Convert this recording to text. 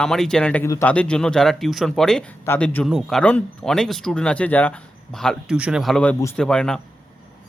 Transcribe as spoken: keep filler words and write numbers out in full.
আমার এই চ্যানেলটা কিন্তু তাদের জন্য, যারা টিউশন পড়ে তাদের জন্য। কারণ অনেক স্টুডেন্ট আছে যারা ভাল টিউশনে ভালোভাবে বুঝতে পারে না।